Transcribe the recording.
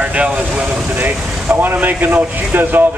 Ardell is with us today. I want to make a note, she does all the